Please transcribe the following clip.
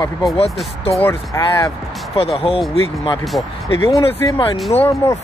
My people, what the stores have for the whole week, my people. If you want to see my normal